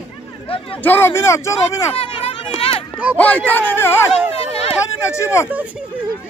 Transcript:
Jorom inap, Jorom inap. Oi, tanim ya, oi. Tanim ya, Simon.